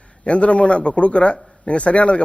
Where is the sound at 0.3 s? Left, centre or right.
Left.